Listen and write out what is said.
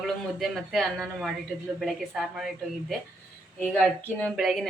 ಮುದ್ದೆ ಮತ್ತು ಅನ್ನನೂ ಮಾಡಿಟ್ಟಿದ್ಲು. ಬೆಳಗ್ಗೆ ಸಾರು ಮಾಡಿಟ್ಟೋಗಿದ್ದೆ. ಈಗ ಅಕ್ಕಿನೂ ಬೆಳಗ್ಗೆ.